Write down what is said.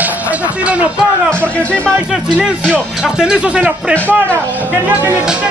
Ese estilo no paga porque encima hizo el silencio. Hasta en eso se los prepara. Quería que le contara.